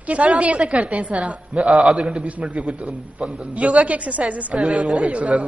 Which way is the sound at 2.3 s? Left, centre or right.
Right.